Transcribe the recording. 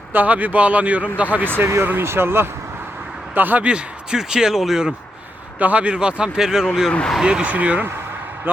Daha bir bağlanıyorum, daha bir seviyorum inşallah. Daha bir Türkiye'li oluyorum. Daha bir vatanperver oluyorum diye düşünüyorum.